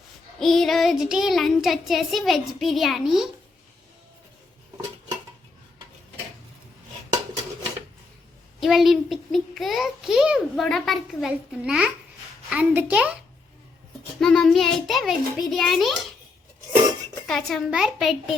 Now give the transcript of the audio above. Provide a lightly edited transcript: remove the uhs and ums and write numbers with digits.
ఈ రోజుటి లంచ్ వచ్చేసి వెజ్ బిర్యానీ. ఇవాళ నేను పిక్నిక్కి బొడా పార్క్ వెళ్తున్నా, అందుకే మా మమ్మీ అయితే వెజ్ బిర్యానీ కచంబర్ పెట్టింది.